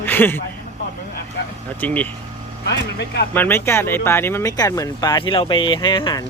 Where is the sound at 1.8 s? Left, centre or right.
Centre.